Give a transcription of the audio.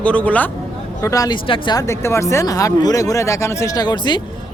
গরুগুলা total structure দেখতে পাচ্ছেন, হাট ঘুরে ঘুরে দেখানোর চেষ্টা করছি।